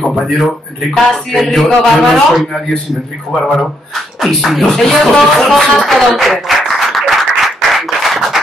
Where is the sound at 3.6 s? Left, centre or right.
Centre.